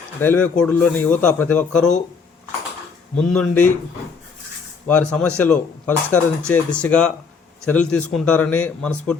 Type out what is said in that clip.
Railway కోడూరులోని యువత ప్రతి ఒక్కరూ ముందుండి వారి సమస్యలు పరిష్కరించే దిశగా చర్యలు తీసుకుంటారని మనస్ఫూర్తి.